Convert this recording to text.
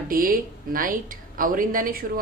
Day night ಅವರಿಂದನೇ ಶುರು.